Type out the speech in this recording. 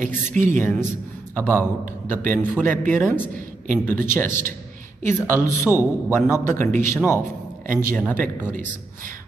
Experience about the painful appearance into the chest is also one of the condition of angina pectoris.